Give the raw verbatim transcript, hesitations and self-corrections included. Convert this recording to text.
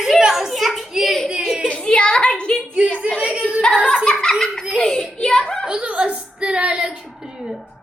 Gözüme asit girdi. Yalan git. Gözüme gözüme asit girdi. Ya. Oğlum asitler hala köpürüyor.